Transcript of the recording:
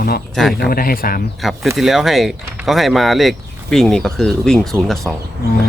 เนาะ ใช่ครับ เราไม่ได้ให้3 ครับชุดที่แล้วให้เขาให้มาเลขวิ่งนี่ก็คือวิ่ง0กับ2